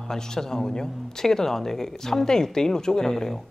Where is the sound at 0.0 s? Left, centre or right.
Centre.